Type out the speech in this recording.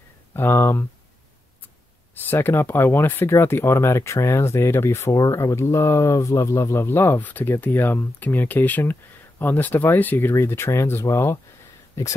Second up, I want to figure out the automatic trans, the AW4. I would love, love, love, love, love to get the communication on this device. You could read the trans as well, etc.